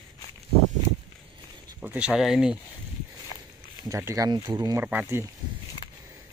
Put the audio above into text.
Seperti saya ini menjadikan burung merpati.